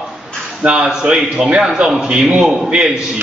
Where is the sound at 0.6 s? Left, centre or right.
Right.